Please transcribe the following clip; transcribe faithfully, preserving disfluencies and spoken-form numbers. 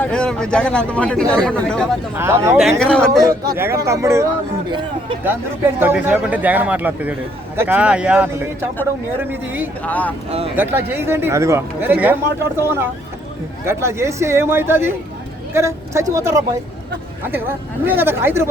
జగన్ అంత మాట జగన్ తమ్ముడు. కొద్దిసేపు అంటే జగన్ మాట్లాడుతుంది చూడు, అక్కా, అయ్యా అంటాడు. చంపడం నేరం ఇది, గట్లా చేయకండి. అదిగో. వేరే ఏం మాట్లాడుతావనా? గట్లా చేస్తే ఏమవుతుంది? కదా చచ్చిపోతారు అబ్బాయి, అంతే కదా. నువ్వే కదా హైదరాబాద్.